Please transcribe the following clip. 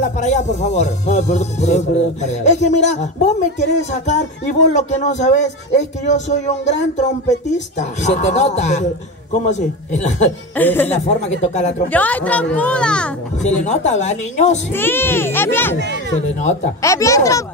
Para allá, por favor. Ah, perdón, perdón, perdón. Es que mira, vos me querés sacar y vos lo que no sabés es que yo soy un gran trompetista. Se te nota. ¿Cómo así? En la forma que toca la trompeta. Yo soy trompuda. Se le nota, ¿va, niños? Sí, es bien. Se le nota. Es bien.